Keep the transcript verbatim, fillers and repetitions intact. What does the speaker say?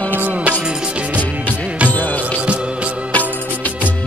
किसी के प्यार।